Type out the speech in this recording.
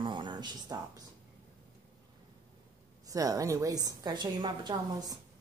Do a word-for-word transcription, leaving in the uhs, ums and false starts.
On her and she stops. So anyways, gotta show you my pajamas.